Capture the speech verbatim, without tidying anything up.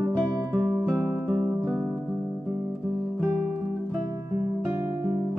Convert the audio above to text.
(no speech)